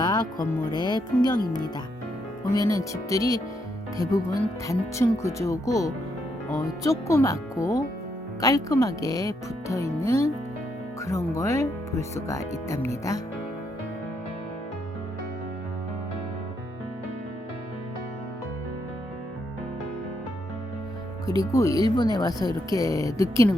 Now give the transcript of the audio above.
건물의 풍경입니다. 보면은 집들이 대부분 단층 구조고 조그맣고 깔끔하게 붙어 있는 그런 걸 볼 수가 있답니다. 그리고 일본에 와서 이렇게 느끼는